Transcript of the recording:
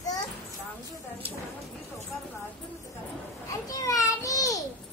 Auntie ready.